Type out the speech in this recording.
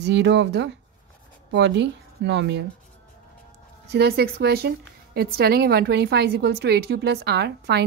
Zero of the polynomial. See the sixth question. It's telling if 125 is equals to 8q plus r, find